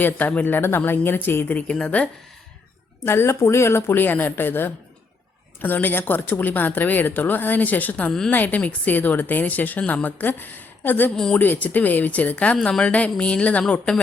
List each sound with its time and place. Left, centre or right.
0.0 s a woman's voice: left
1.5 s speech: centre
3.0 s a woman's voice: left
11.1 s speech: centre
11.3 s speech: left
12.5 s speech: centre